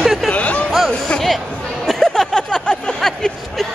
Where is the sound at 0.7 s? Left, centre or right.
Centre.